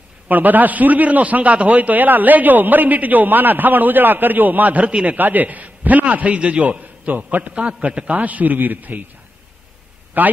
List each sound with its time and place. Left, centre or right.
0.3 s a man's voice: right
7.5 s a man's voice: right
10.2 s a man's voice: right